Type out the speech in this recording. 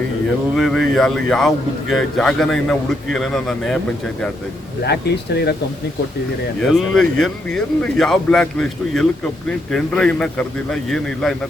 ಎಲ್ಲಿ ಎಲ್ಲಿ ಯಾವ ಗುತ್ತಿಗೆ ಜಾಗನ ಇನ್ನ ಹುಡುಕಿ ಎಲ್ಲ ನಾನು ನ್ಯಾಯ ಪಂಚಾಯತಿ ಆಡ್ತಾ ಇದ್ದೀನಿ. ಬ್ಲ್ಯಾಕ್ ಲಿಸ್ಟ್ ಅಲ್ಲಿ ಇರೋ ಕಂಪ್ನಿ ಕೊಟ್ಟಿದ್ದೀರಿ ಅಂತ. ಎಲ್ಲಿ ಎಲ್ಲಿ ಎಲ್ಲಿ ಯಾವ ಬ್ಲ್ಯಾಕ್ ಲಿಸ್ಟು, ಎಲ್ಲಿ ಕಂಪ್ನಿ ಟೆಂಡ್ರ ಇನ್ನ ಕರೆದಿಲ್ಲ, ಏನಿಲ್ಲ ಇನ್ನ.